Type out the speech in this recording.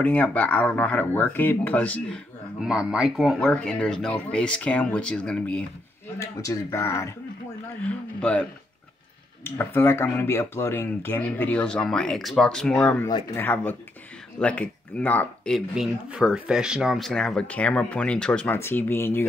App, but I don't know how to work it. Plus, my mic won't work and there's no face cam, which is bad. But I feel like I'm gonna be uploading gaming videos on my Xbox more. I'm like gonna have a, not it being professional, I'm just gonna have a camera pointing towards my TV and you